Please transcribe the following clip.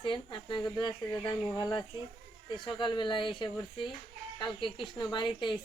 আপনাকে দোয়া আশীর্বাদ আমি ভালো আছি। তো সকালবেলা এসে পড়ছি, কালকে কৃষ্ণ বাড়িতে।